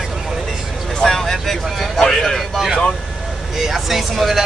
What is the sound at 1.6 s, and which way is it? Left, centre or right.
Speech, centre.